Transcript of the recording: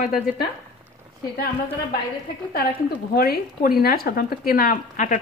ময়দা যেটা, সেটা আমরা যারা বাইরে থাকি তারা কিন্তু ঘরে করি না, সাধারণত কেনা আটা।